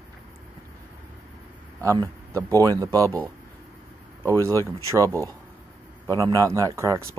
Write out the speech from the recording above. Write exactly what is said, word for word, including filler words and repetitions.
I'm the boy in the bubble, always looking for trouble, but I'm not in that crack spot.